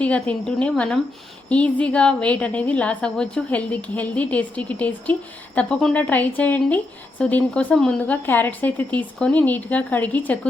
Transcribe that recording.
తింటూనే మనం ఈజీగా వెయిట్ అనేది లాస్ అవ్వచ్చు. హెల్దీకి హెల్దీ, టేస్టీకి టేస్టీ. తప్పకుండా ట్రై చేయండి. సో దీనికోసం ముందుగా క్యారెట్స్ అయితే తీసుకొని నీట్గా కడిగి చెక్కు.